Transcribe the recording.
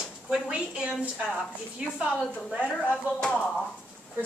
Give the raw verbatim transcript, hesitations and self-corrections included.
When we end up, if you follow the letter of the law,